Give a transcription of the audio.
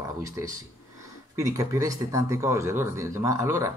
a voi stessi. Quindi capireste tante cose. Allora, ma allora.